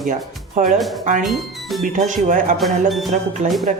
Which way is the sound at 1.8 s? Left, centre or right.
Right.